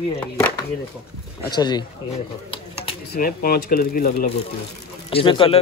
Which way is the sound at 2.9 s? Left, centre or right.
Left.